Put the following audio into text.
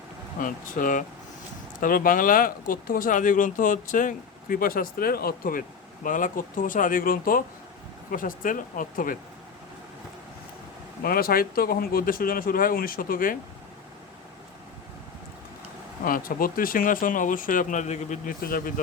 আচ্ছা, তারপর বাংলা কথ্য ভাষার আদি গ্রন্থ হচ্ছে কৃপাশাস্ত্রের অর্থভেদ। বাংলা কথ্য ভাষার আদি গ্রন্থ কৃপাশাস্ত্রের অর্থভেদ। বাংলা সাহিত্য কখন গদ্যের সূচনা শুরু হয়? 19 শতকে। আচ্ছা, 32 সিংহাসন অবশ্যই আপনার দিকে মৃত্যুঞ্জয় বিদ্যা।